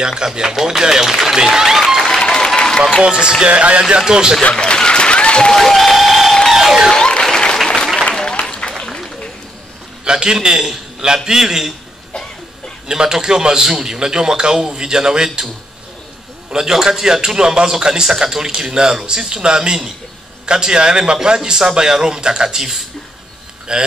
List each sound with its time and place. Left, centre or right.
0.1 s a man's voice: centre
2.0 s applause: centre
3.0 s speech: centre
3.4 s speech: right
4.1 s a man's voice: centre
4.5 s applause: left
5.5 s applause: centre
6.5 s music: centre
6.9 s applause: centre
10.0 s a man's voice: centre
12.8 s a man's voice: centre
16.4 s a man's voice: centre